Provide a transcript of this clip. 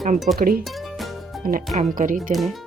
આમ પકડી અને આમ કરી તેને.